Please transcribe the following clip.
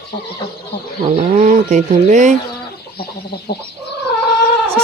Olha lá, tem também.